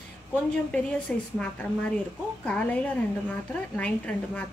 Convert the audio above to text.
கொஞ்சம் பெரிய சைஸ் மாத்திரை மாதிரி இருக்கும். காலையில் 2 மாத்திரை, நைட் 2 மாத்திரை.